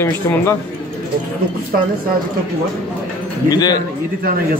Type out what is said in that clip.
Demiştim bundan. 39 tane sadece tapu var. 7 tane.